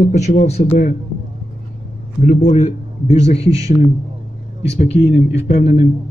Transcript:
Почував себе в любові більш захищеним і спокійним, і впевненим.